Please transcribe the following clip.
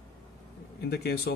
In the case of